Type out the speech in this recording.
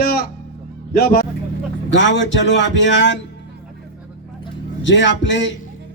या गाव चलो अभियान जे आपले.